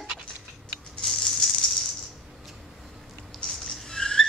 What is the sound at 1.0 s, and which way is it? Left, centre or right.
Rattle, centre.